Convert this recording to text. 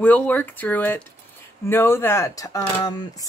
We'll work through it. Know that